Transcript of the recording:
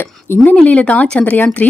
இந்த நிலையில தான் சந்திரயான் 3.